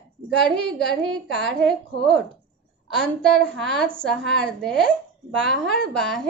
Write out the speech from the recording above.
गढ़ी गढ़ी काढ़े खोट, अंतर हाथ सहार दे, बाहर बाहें।